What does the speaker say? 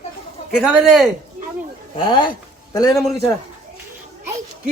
কে খাবে রে? হ্যাঁ, তাহলে এটা মুরগি ছাড়া। কি?